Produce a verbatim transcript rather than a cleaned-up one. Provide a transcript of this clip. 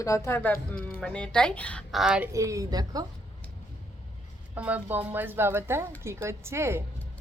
কথা মানে এটাই। আর এই দেখো আমার বম্মাস বাবাটা কি করছে।